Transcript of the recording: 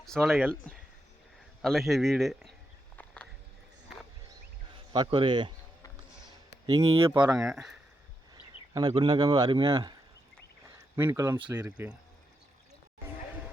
சோலைகள், அழகிய வீடு, பார்க்க ஒரு எங்கெங்கேயோ போகிறாங்க. ஆனால் குன்னக்கம்பு அருமையாக மீன் குளம் சொல்லி இருக்குது.